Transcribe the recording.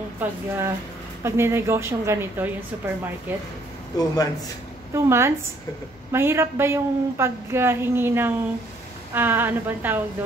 Pagnenegosyong ganito, yung supermarket? 2 months. 2 months? Mahirap ba yung paghingi ng, ano bang tawag doon?